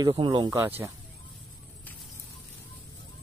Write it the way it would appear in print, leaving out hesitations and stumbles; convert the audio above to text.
এরকম লঙ্কা আছে।